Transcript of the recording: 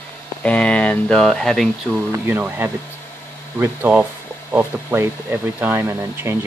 and having to, you know, have it ripped off the plate every time and then changing.